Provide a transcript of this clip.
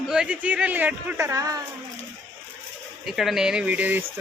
Goji చీరలు కట్టుకుంటారా? ఇక్కడ నేనే వీడియో తీస్తున్నా.